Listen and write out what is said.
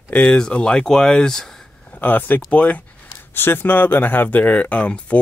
Is a Likewise thick boy shift knob, and I have their